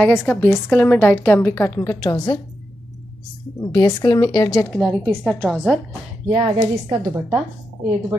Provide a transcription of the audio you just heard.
आएगा इसका base colour में diet cambric cotton का trouser, base colour में एयर जेट किनारी पे इसका ट्राउज़र। यह आ गया जी इसका दुपट्टा। ये दुपट्टा।